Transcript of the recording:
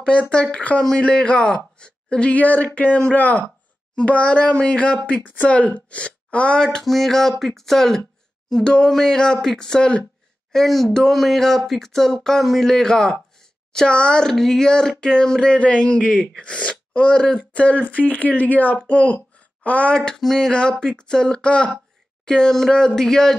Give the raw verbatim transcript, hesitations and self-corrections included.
पैंसठ का मिलेगा। रियर कैमरा बारह मेगापिक्सल, आठ मेगापिक्सल, दो मेगापिक्सल एंड दो मेगापिक्सल का मिलेगा। चार रियर कैमरे रहेंगे और सेल्फी के लिए आपको आठ मेगापिक्सल का कैमरा दिया।